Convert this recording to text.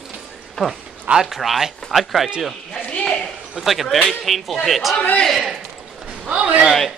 Huh. I'd cry. I'd cry too. Looked like a very painful hit. All right.